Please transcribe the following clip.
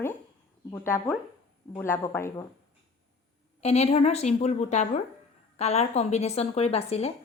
বুটাবোৰ বোলাব পাৰিব। এনেধৰণৰ চিম্পুল বুটাবোৰ colour combination কৰি বাচিলে।